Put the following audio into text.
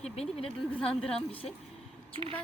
Beni bile duygulandıran bir şey. Çünkü ben